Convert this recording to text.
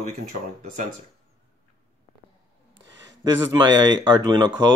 We'll be controlling the sensor. This is my Arduino code.